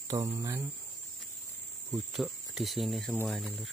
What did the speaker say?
Toman pucuk di sini semua ini lur.